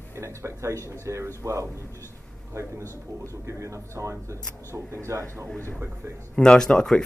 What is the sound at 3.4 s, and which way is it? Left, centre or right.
Speech, right.